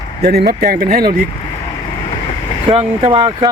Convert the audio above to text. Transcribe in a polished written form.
เดี๋ยวนี้มาแปลงเป็นไฮดรอลิก เครื่องแต่ว่าเครื่อง